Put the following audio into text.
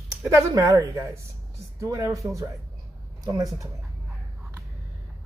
It doesn't matter, you guys. Just do whatever feels right. Don't listen to me.